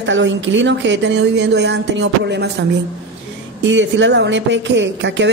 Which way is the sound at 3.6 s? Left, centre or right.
Right.